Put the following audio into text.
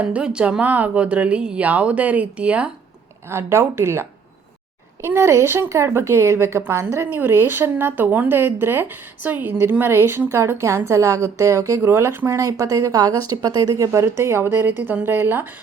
ಬಂದು ಜಮಾ ಆಗೋದ್ರಲ್ಲಿ ಯಾವುದೇ ರೀತಿಯ ಡೌಟ್ ಇಲ್ಲ. ಇನ್ನು ರೇಷನ್ ಕಾರ್ಡ್ ಬಗ್ಗೆ ಹೇಳ್ಬೇಕಪ್ಪ ಅಂದರೆ, ನೀವು ರೇಷನ್ನ ತೊಗೊಂಡೇ ಇದ್ದರೆ ಸೊ ನಿಮ್ಮ ration card cancel ಆಗುತ್ತೆ. ಓಕೆ, ಗೃಹಲಕ್ಷ್ಮಿ ಹಣ 25ಕ್ಕೆ, ಆಗಸ್ಟ್ 25ಕ್ಕೆ ಬರುತ್ತೆ, ಯಾವುದೇ ರೀತಿ ತೊಂದರೆ ಇಲ್ಲ.